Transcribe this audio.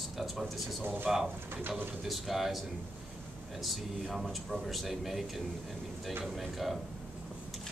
That's what this is all about. Take a look at these guys and see how much progress they make and if they're going to make a